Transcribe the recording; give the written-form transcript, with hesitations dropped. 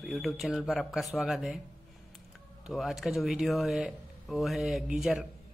YouTube channel पर आपका स्वागत है। तो आज का जो वीडियो है वो है गीजर।